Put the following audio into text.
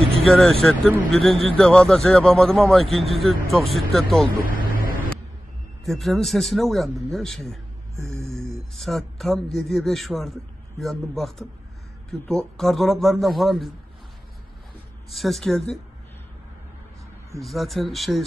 İki kere hissettim. Birinci defada şey yapamadım ama ikincisi çok şiddetli oldu. Depremin sesine uyandım ya. Saat tam 7'ye 5 vardı. Uyandım baktım. Bir gardolaplarından falan bir ses geldi. Zaten.